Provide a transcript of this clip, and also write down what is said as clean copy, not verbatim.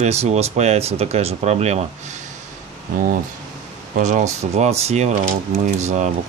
Если у вас появится такая же проблема. Вот. Пожалуйста, 20 евро. Вот мы за буквально.